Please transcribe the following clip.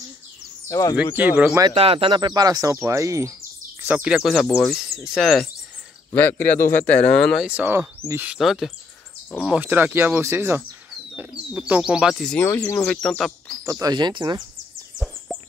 É uma luta, que bronca, mas tá na preparação, pô. Aí só cria coisa boa, viu? Isso é criador veterano, aí só distante. Vamos mostrar aqui a vocês, ó. Botou um combatezinho, hoje não veio tanta gente, né?